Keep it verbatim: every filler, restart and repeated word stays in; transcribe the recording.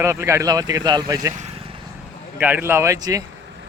आपली गाडी लावा, तिकडे जायला पाहिजे. गाडी लावायची.